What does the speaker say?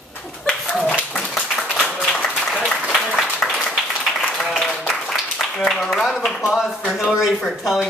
So a round of applause for Hillary for telling